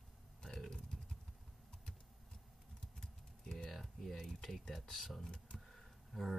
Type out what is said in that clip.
Yeah, you take that, son.